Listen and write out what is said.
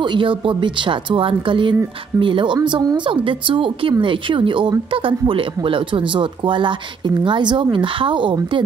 Yelpo Beach ah chuan kalin mi lo awm zawng zawng te chu Kim leh Chiu ni awm tak an hmuh leh hmuh loh chuan zawt kual a, in ngaizawng in hau awm te.